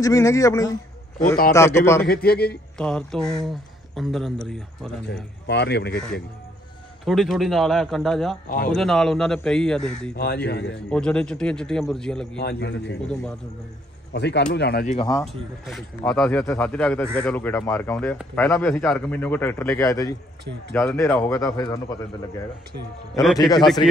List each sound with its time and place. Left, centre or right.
0.0 s speech: centre
2.0 s a man's voice: left
2.8 s speech: centre
5.5 s speech: left
7.1 s speech: centre
10.1 s speech: left
10.9 s speech: centre
12.4 s speech: left
14.1 s speech: left
15.0 s speech: centre
23.2 s speech: centre